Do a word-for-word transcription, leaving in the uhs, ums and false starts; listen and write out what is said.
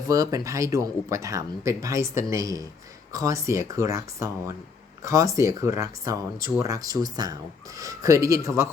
Lover เป็นไพ่ดวงอุปถัมภ์เป็นไพ่เสน่ห์ ข้อเสียคือรักซ้อน ข้อเสียคือรักซ้อน ชู้รักชู้สาว เคยได้ยินคำว่า